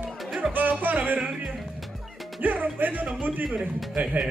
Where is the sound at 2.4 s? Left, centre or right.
Right.